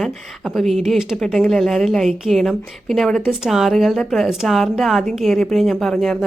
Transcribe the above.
അപ്പോൾ വീഡിയോ ഇഷ്ടപ്പെട്ടെങ്കിൽ എല്ലാവരും ലൈക്ക് ചെയ്യണം. പിന്നെ അവിടുത്തെ സ്റ്റാറിന്റെ ആദ്യം കയറിയപ്പോഴേ ഞാൻ പറഞ്ഞായിരുന്നു.